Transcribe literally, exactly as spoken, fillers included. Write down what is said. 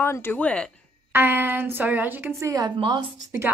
Can't do it. And so as you can see, I've masked the gap.